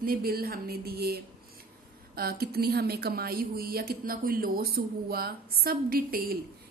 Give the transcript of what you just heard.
Bill हमने दिए, कितनी हमें कमाई हुई या कितना कोई लॉस हुआ, सब डिटेल।